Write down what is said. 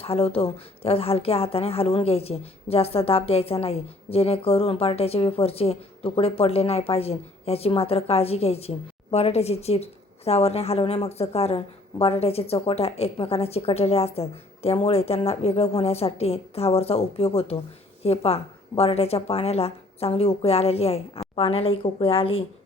हलवतो त्यावेळेस हलक्या हाताने हलवून घ्यायचे, जास्त दाब द्यायचा नाही, जेणेकरून बटाट्याचे वेफरचे तुकडे पडले नाही पाहिजे, ह्याची मात्र काळजी घ्यायची. बटाट्याचे चिप्स सावरणे हलवण्यामागचं कारण बटाट्याच्या चकोट्या एकमेकांना चिकटलेल्या असतात, त्यामुळे त्यांना वेगळं होण्यासाठी सावरचा उपयोग होतो. हे पहा, बटाट्याच्या पाण्याला चांगली उकळी आलेली आहे. पाण्याला एक उकळी आली.